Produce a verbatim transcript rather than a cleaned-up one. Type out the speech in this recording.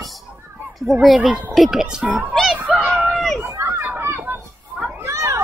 To the really big bits now.